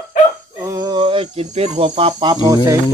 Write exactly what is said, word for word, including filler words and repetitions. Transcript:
เออไอ้กินเป็ดหัวปลาปลาโปเซ